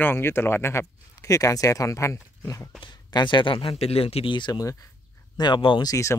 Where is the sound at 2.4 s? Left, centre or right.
Left.